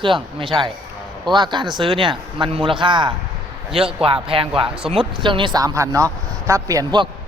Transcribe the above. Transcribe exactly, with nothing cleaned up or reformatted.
เครื่องไม่ใช่ เพราะว่าการซื้อเนี่ยมันมูลค่า เยอะกว่าแพงกว่า สมมุติเครื่องนี้ สามพัน เนาะถ้าเปลี่ยนพวก